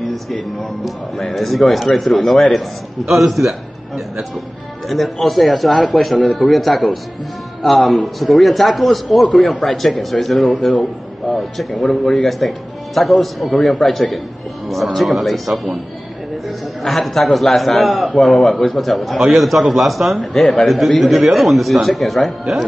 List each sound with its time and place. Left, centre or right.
0.1 s a man's voice: centre